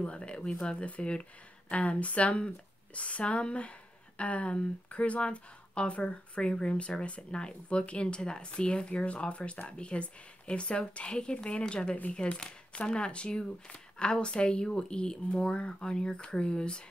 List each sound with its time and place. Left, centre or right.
0.0 s speech: left
6.4 s speech: centre
7.0 s speech: left